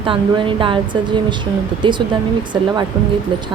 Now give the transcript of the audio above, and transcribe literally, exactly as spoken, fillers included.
तांदूळ आणि डाळचं जे मिश्रण होतं ते सुद्धा मी मिक्सरला वाटून घेतलं छान.